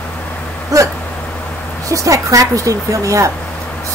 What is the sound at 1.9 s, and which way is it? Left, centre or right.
A woman's voice, right.